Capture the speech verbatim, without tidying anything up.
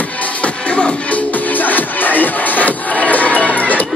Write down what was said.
Come on. Cha cha.